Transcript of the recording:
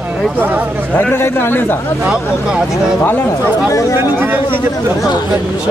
రైతులు అనలేదు సార్. ఒక అది. వాళ్ళ.